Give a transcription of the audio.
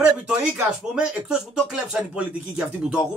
Πρέπει το ΙΚΑ, ας πούμε, εκτός που το κλέψαν οι πολιτικοί και αυτοί που το έχουν.